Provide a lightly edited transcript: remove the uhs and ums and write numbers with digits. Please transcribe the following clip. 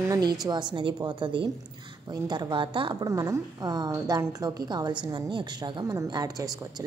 నీచు వాసన అది పోతుంది. పోయిన తర్వాత అప్పుడు మనం దాంట్లోకి కావాల్సినవన్నీ ఎక్స్ట్రాగా మనం యాడ్ చేసుకోవచ్చు.